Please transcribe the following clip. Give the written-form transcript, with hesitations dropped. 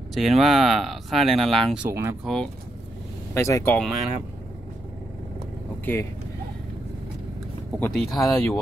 จะเห็นว่าค่าแรงดันรางสูงนะครับเขา ไปใส่กล่องมานะครับ โอเค ปกติค่าจะอยู่